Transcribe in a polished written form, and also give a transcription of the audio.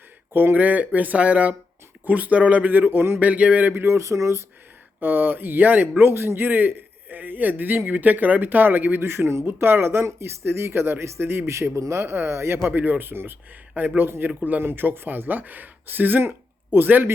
Kongre vesaire kurslar olabilir. Onun belge verebiliyorsunuz. Yani blok zinciri ya dediğim gibi tekrar bir tarla gibi düşünün. Bu tarladan istediği kadar istediği bir şey bunda yapabiliyorsunuz. Hani blok zinciri kullanım çok fazla. Sizin özel bir